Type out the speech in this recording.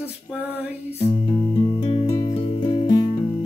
Os pães.